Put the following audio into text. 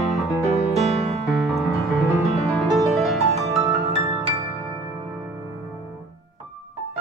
(no speech)